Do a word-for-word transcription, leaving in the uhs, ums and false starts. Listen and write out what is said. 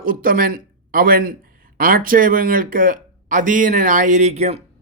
ഉത്തമൻ, അവൻ ആക്ഷേപങ്ങൾക്ക് അധീനനായിരിക്കും.